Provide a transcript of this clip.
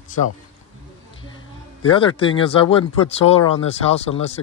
So the other thing is I wouldn't put solar on this house unless it